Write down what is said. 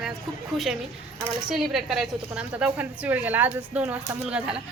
आज खूप खुश आहे मी. आम्हाला सेलिब्रेट करायचं होतं, पण आमचा दवाखान्यातच वेळ गेला. आजच 2 वाजता मुलगा झाला.